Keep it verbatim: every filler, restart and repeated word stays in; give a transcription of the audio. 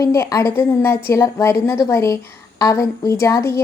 അടുത്തുനിന്ന് ചിലർ വരുന്നതുവരെ അവൻ വിജാതീയർ.